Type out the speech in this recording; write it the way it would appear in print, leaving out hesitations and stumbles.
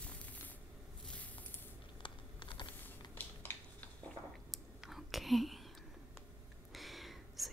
Okay. So